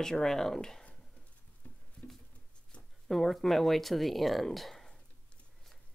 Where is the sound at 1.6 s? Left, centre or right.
Left.